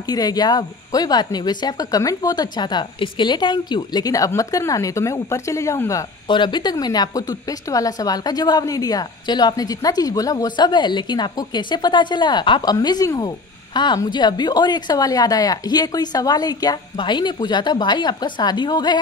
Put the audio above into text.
बाकी रह गया अब। कोई बात नहीं, वैसे आपका कमेंट बहुत अच्छा था, इसके लिए thank you, लेकिन अब मत करना, नहीं तो मैं ऊपर चले जाऊंगा। और अभी तक मैंने आपको टूथपेस्ट वाला सवाल का जवाब नहीं दिया। चलो आपने जितना चीज बोला वो सब है, लेकिन आपको कैसे पता चला? आप अमेजिंग हो। हाँ, मुझे अभी और एक सवाल याद आया, ये कोई सवाल है क्या? भाई ने पूछा था, भाई आपका शादी हो गया?